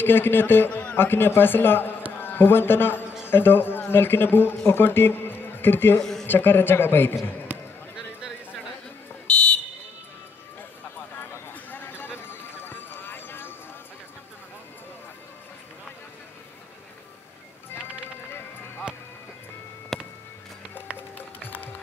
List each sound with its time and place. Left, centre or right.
0.0 s a man's voice: left
0.7 s a sound: left
0.9 s a man's voice: left
5.9 s speech: centre
6.2 s a man's voice: left
9.3 s fire alarm: left
11.1 s clip-clop: left
19.9 s music: centre
21.4 s music: left